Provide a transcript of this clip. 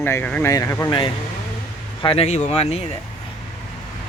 ข้างในครับข้างในนะครับข้างใน ภายในก็อยู่ประมาณนี้แหละ